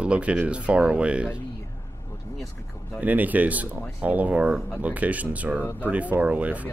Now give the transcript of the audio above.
Located as far away. In any case, all of our locations are pretty far away from